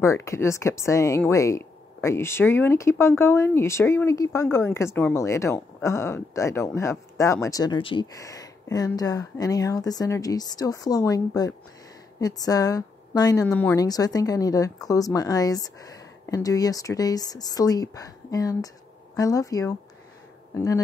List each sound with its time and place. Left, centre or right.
0.0 s a woman's voice: centre